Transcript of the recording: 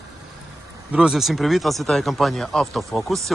Друзі, всім привіт! Вас вітає компанія «Автофокус».